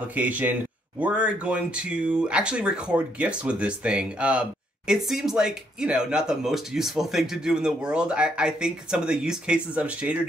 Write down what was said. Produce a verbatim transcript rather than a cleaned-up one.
Application. We're going to actually record GIFs with this thing. Um, it seems like, you know, not the most useful thing to do in the world. I, I think some of the use cases of Shader